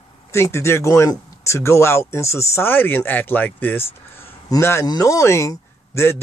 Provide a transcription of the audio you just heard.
Think that they're going to go out in society and act like this, not knowing that.